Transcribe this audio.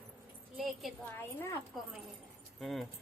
लेके तो आई ना आपको मैं.